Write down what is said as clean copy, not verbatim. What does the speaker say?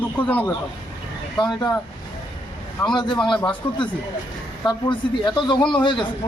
দুঃখজনক ব্যাপার, কারণ এটা আমরা যে বাংলায় বাস করতেছি তার পরিস্থিতি এত জঘন্য হয়ে গেছে।